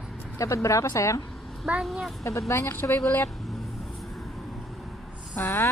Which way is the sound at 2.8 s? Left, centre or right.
Left.